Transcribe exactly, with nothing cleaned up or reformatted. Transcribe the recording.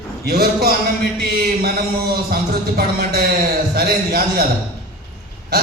ఎవరికో అన్నం పెట్టి మనము సంతృప్తి పడమంటే సరైంది కాదు కదా.